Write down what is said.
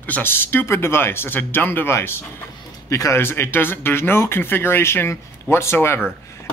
It's a stupid device. It's a dumb device because it doesn't, there's no configuration whatsoever.